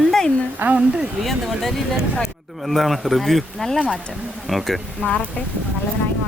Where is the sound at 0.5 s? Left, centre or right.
Right.